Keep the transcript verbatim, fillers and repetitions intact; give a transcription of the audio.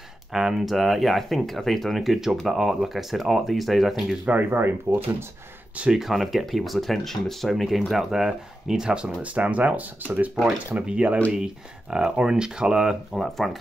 And uh, yeah, I think I think they've done a good job of that art. Like I said, art these days I think is very, very important to kind of get people's attention with so many games out there. You need to have something that stands out. So this bright kind of yellowy uh, orange colour on that front.